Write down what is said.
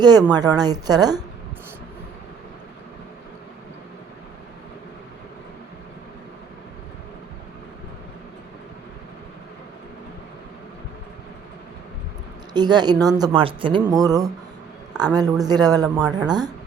ಮಾಡೋಣ ಈ ಥರ. ಈಗ ಇನ್ನೊಂದು ಮಾಡ್ತೀನಿ, 3, ಆಮೇಲೆ ಉಳಿದಿರೋವೆಲ್ಲ ಮಾಡೋಣ.